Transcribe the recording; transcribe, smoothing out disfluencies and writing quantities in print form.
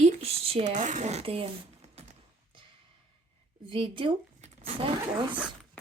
І ще один відділ — це ось.